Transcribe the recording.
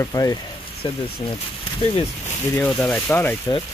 If I said this in a previous video that I thought I took.